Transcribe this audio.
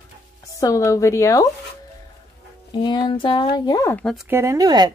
Solo video. And yeah, let's get into it.